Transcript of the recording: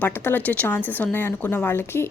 బట్టతలు వచ్చే ఛాన్సెస్ ఉన్నాయి అనుకున్న వాళ్ళకి.